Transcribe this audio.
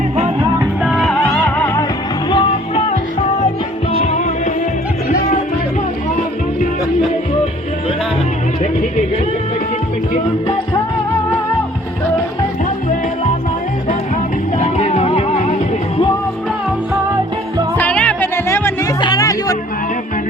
เด็กคิดอีกแล้วไปคิดไปคิด แน่นอนยังไง ซาร่าไปไหนแล้ววันนี้ซาร่าหยุด มาแล้วมา